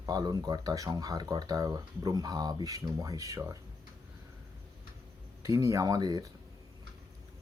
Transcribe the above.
পালনকর্তা, সংহারকর্তা ব্রহ্মা বিষ্ণু মহেশ্বর, তিনি আমাদের।